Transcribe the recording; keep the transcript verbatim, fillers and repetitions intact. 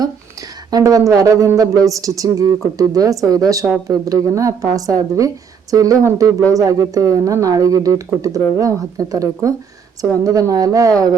And ಒಂದು ವಾರದಿಂದ blouse ಸ್ಟಿಚಿಂಗಿಗೆ ಕೊಟ್ಟಿದ್ದೆ. ಸೊ ಇದೇ ಶಾಪ್ ಎದುರಿಗಿನ ಪಾಸ್ ಆದ್ವಿ. ಸೊ ಇಲ್ಲೇ ಹೊಂಟಿವಿ, ಬ್ಲೌಸ್ ಆಗೈತೆ ಏನೋ. ನಾಳೆಗೆ ಡೇಟ್ ಕೊಟ್ಟಿದ್ರು ಅವರು ಹತ್ತನೇ ತಾರೀಕು. ಸೊ ಒಂದು ದಿನ ಎಲ್ಲ.